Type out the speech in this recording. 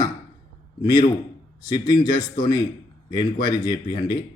మీరు sitting జడ్జ్తోని enquiry చేపియండి.